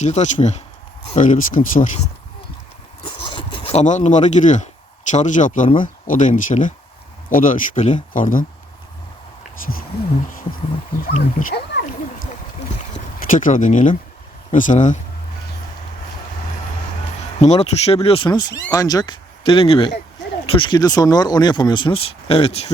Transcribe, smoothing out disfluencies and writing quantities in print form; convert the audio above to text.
Kilit açmıyor. Öyle bir sıkıntısı var. Ama numara giriyor. Çağrı cevaplar mı? O da endişeli. O da şüpheli. Pardon. 0, 0, 9, 1. Tekrar deneyelim. Mesela numara tuşlayabiliyorsunuz. Ancak dediğim gibi tuş kilidi sorunu var. Onu yapamıyorsunuz. Evet.